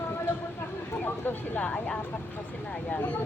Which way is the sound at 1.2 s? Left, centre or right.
Left.